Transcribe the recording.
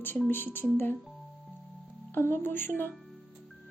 Geçirmiş içinden. Ama boşuna.